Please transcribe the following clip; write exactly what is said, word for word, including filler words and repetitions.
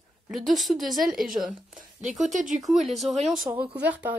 Le dessous des ailes est jaune. Les côtés du cou et les oreillons sont recouverts par